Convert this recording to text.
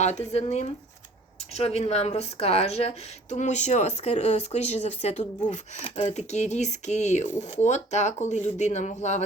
За ним, що він вам розкаже, тому що, скоріше за все, тут був такий різкий уход, та, коли людина могла вас.